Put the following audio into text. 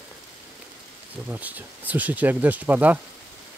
Zobaczcie. Słyszycie, jak deszcz pada?